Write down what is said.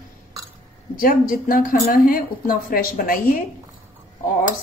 जब जितना खाना है उतना फ्रेश बनाइए और।